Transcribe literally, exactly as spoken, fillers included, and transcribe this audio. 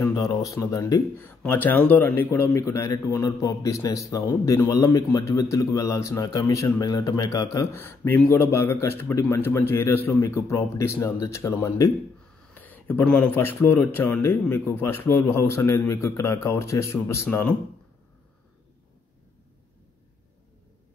ద్వారా వస్తున్నదండి. మా ఛానల్ ద్వారా అన్నీ కూడా మీకు డైరెక్ట్ ఓనర్ ప్రాపర్టీస్నే ఇస్తున్నాము. దీనివల్ల మీకు మధ్యవర్తులకు వెళ్లాల్సిన కమిషన్ మిగలటమే కాక మేము కూడా బాగా కష్టపడి మంచి మంచి ఏరియాస్లో మీకు ప్రాపర్టీస్ని అందించగలమండి. ఇప్పుడు మనం ఫస్ట్ ఫ్లోర్ వచ్చామండి. మీకు first floor house అనేది మీకు ఇక్కడ కవర్ చేసి చూపిస్తున్నాను.